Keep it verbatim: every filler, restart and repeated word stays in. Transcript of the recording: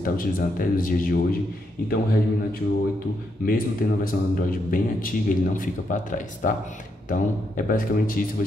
Está utilizando até os dias de hoje. Então o Redmi Note oito, mesmo tendo uma versão do Android bem antiga, ele não fica para trás, tá? Então é basicamente isso.